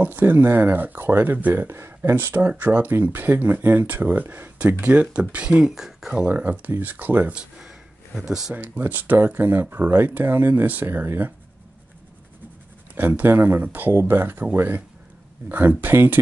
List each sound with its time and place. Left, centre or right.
0.0 s speech: right; by 6.2 s centre
6.2 s speech: right
7.3 s a sound: centre
8.2 s speech: centre
8.5 s speech: right
12.9 s speech: right